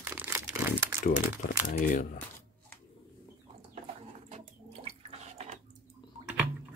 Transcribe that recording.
Dan 2 liter air.